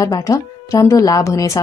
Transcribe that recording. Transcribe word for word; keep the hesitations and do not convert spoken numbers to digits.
बाट राम्रो लाभ हुनेछ।